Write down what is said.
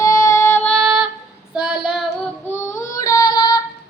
ದೇವ ಸಲವು ಕೂಡಲ.